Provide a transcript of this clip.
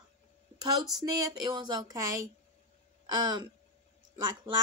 Code Sniff, it was okay. Like.